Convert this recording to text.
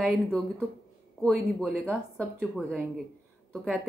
नहीं दोगी तो कोई नहीं बोलेगा, सब चुप हो जाएंगे। तो कहते।